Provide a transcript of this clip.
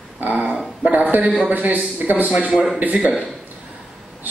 But after your probation, it becomes much more difficult.